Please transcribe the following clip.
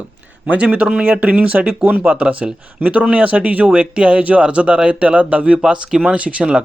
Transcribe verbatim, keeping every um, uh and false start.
म्हणजे मित्रांनो, या ट्रेनिंगसाठी कोण पात्र असेल? मित्रांनो, यासाठी जो व्यक्ती आहे, जो अर्जदार आहे, त्याला दहावी पास किमान शिक्षण लागतं.